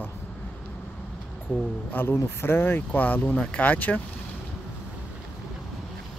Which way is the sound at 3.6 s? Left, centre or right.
Left.